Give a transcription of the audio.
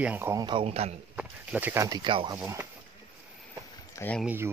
ยงของพระองค์ท่าน รัชกาลที่ 9ครับผม ก็ยังมีอยู่